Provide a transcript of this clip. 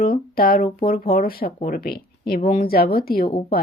তার উপর ভরসা করবে এবং যাবতীয় উপায়।